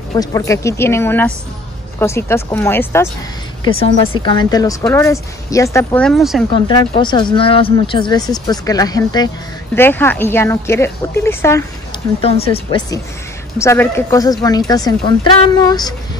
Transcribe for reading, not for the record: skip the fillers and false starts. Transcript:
Pues porque aquí tienen unas cositas como estas, que son básicamente los colores, y hasta podemos encontrar cosas nuevas muchas veces, pues que la gente deja y ya no quiere utilizar. Entonces pues sí, vamos a ver qué cosas bonitas encontramos.